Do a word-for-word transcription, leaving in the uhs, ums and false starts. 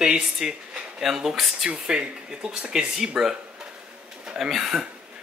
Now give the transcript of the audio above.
Tasty and looks too fake. It looks like a zebra. I mean.